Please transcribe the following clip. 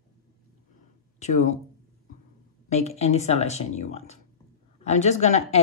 to make any selection you want. I'm just gonna